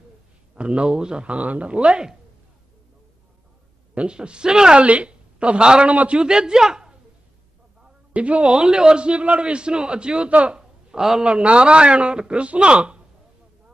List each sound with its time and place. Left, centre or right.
0.6 s speech: centre
3.9 s a man's voice: centre
8.1 s a man's voice: right